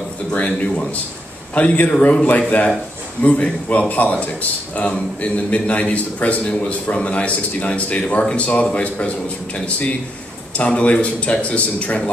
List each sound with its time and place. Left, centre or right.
0.3 s a man's voice: left
10.6 s a man's voice: left